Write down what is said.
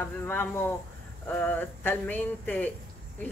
Avevamo talmente il